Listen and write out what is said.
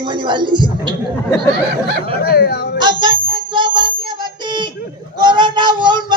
म्हणी वाली. अखंड सौभाग्यवती कोरोना होऊन.